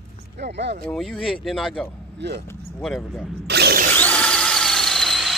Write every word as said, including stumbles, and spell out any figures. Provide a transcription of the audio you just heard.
It don't matter. And when you hit, then I go. Yeah. Whatever, go.